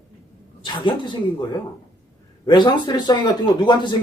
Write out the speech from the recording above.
자기한테 생긴 거예요. 외상 스트레스 장애 같은 거 누구한테 생긴